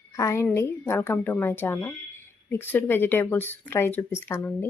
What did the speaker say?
Hi అండి, welcome to my channel. Mixed vegetables fry చూపిస్తానండి.